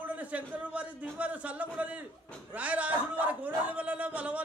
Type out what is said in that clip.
శంకరుడు వారి దివ్వారి సల్లగుడని రాయరాసుడు వారి కోడలి వల్ల బలవ.